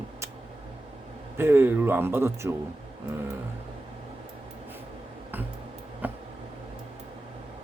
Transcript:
패를 안 받았죠. 예.